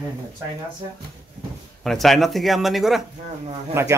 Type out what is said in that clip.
হ্যাঁ, চাইনা আছে। মানে চায়না থেকে আমদানি করা নাকি?